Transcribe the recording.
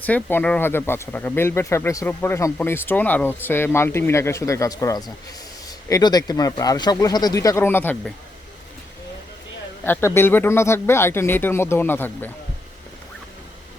15,500 টাকা। ভেলভেট ফ্যাব্রিক্সের উপরে সম্পূর্ণ স্টোন আর হচ্ছে মাল্টি মিনাকের সুতের কাজ করা আছে। এটাও দেখতে পারেন আপনারা। আর সবগুলোর সাথে দুইটা করে ওনা থাকবে, একটা ভেলভেট ওনা থাকবে আর একটা নেটের মধ্যে ওনা থাকবে।